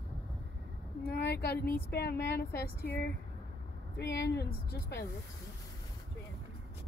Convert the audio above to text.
Alright, got an eastbound manifest here. Three engines, just by the looks of it. Three engines.